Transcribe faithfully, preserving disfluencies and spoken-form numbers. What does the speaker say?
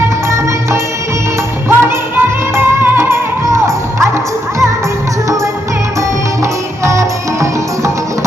ಕಮಚೀಲಿ ಹೊಳೆಯಲಿಬೇಕು, ಅಚ್ಚುತ್ತ ಮೆಚ್ಚುವಂತೆ ಮೈಲಿಕಬೇಕು.